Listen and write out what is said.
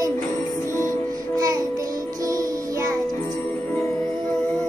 सी है दिल की आरज़ू।